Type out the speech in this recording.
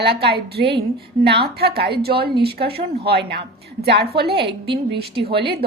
এলাকায় ড্রেন না থাকায় জল নিষ্কাশন হয় না, যার ফলে একদিন বৃষ্টি হলে।